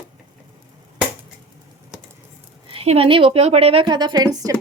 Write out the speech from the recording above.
ఇవన్నీ ఉపయోగపడేవా కదా ఫ్రెండ్స్?